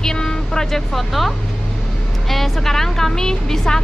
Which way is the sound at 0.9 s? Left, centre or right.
Centre.